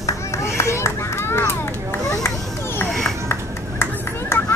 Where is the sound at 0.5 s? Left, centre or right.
Left.